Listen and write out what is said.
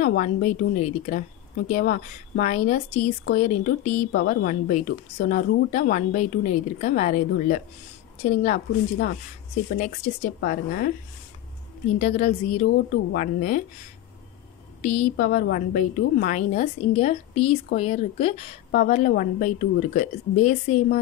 நான் 1 பை 2ன்னு எழுதிக்கிறேன், ஓகேவா? Minus t square into t power 1 by 2. So நான் ரூட்டை 1 பை 2ன்னு எழுதியிருக்கேன், வேறு எதுவும் இல்லை, சரிங்களா? புரிஞ்சுதா? ஸோ இப்போ நெக்ஸ்ட் ஸ்டெப் பாருங்கள். Integral 0 to 1 t power 1 by 2 minus, இங்கே டி ஸ்கொயர் இருக்குது, பவரில் 1 பை 2 இருக்குது, பேஸ் சேமாக.